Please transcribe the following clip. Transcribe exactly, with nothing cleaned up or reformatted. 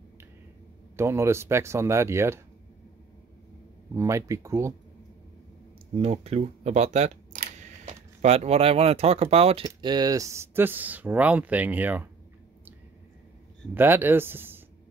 Don't know the specs on that yet. Might be cool. No clue about that. But what I wanna talk about is this round thing here. That is